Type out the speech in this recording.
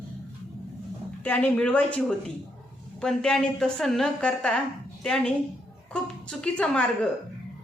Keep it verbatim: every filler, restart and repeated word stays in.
त्याने मिळवायची होती. पण त्याने तसं न करता त्याने खूप चुकीचा मार्ग.